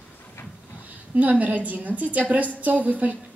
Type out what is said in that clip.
Номер 11 образцовый.